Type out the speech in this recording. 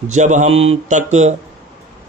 जब हम तक।